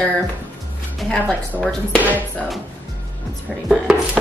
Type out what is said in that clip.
They have like storage inside, so it's pretty nice.